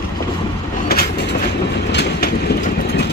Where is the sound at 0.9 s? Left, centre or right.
Left.